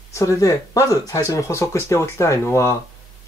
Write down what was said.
それで、まず最初に補足しておきたいのは、